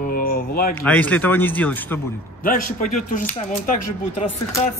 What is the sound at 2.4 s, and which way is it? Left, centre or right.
Speech, left.